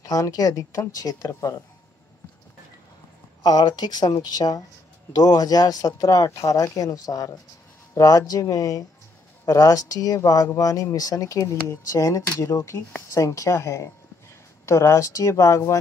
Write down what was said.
स्थान के अधिकतम क्षेत्र पर। आर्थिक समीक्षा 2017-18 के अनुसार राज्य में राष्ट्रीय बागवानी मिशन के लिए चयनित जिलों की संख्या है। तो राष्ट्रीय बागवानी।